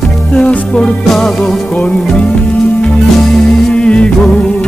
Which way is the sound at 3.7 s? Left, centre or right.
Centre.